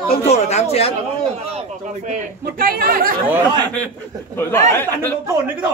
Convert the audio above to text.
Không thổi là 8 chén. Một cây thôi. Thổi giỏi đấy. Toàn có cồn đấy cứ thổi.